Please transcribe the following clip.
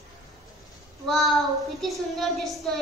वाव, किती सुंदर दिसतोय.